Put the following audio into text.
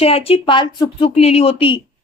पाल चुकचुकलेली होती.